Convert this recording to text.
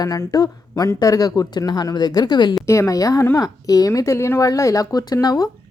అంటూ ఒంటరిగా కూర్చున్న హనుమ దగ్గరికి వెళ్ళి, ఏమయ్యా హనుమ, ఏమీ తెలియని వాళ్ళ ఇలా కూర్చున్నావు?